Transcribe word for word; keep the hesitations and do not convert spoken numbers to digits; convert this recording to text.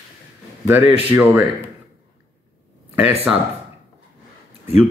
Da reši ove. E sad,